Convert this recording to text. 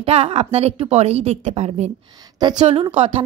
এটা আপনারা একটু পরেই দেখতে পারবেন। তা চলুন কথা।